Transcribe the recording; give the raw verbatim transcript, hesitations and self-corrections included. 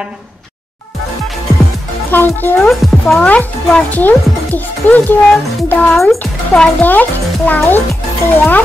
Thank you for watching this video. Don't forget like, share.